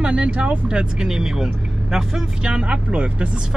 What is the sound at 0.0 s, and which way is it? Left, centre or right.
Speech, right.